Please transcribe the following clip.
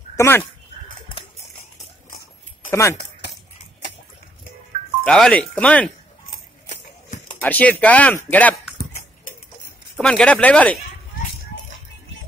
Come on, come on, రావాలి. Come on Harshit, come, get up, come on, get up, లేవాలి.